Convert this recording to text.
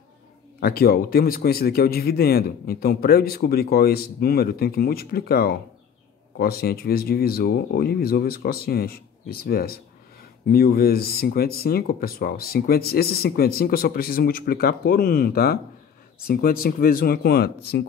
Aqui, ó, o termo desconhecido aqui é o dividendo. Então, para eu descobrir qual é esse número, eu tenho que multiplicar, ó, quociente vezes divisor ou divisor vezes quociente, vice-versa. 1000 vezes 55, pessoal. Esse 55 eu só preciso multiplicar por 1, tá? 55 vezes 1 é quanto?